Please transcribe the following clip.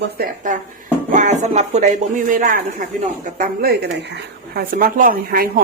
บ่แซ่บแต่ว่าสำหรับผู้ใดบ่มีเวลานะคะ พี่น้องก็ตำเลยก็ได้ค่ะถ้าสมัครลองให้หายห